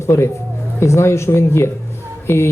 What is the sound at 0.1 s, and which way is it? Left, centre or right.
A woman's voice, left.